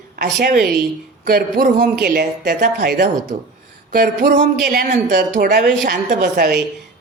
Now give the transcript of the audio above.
अशा वेळी कर्पूर होम केल्यास त्याचा फायदा होतो. कर्पूर होम केल्यानंतर थोडा वेळ शांत बसावे.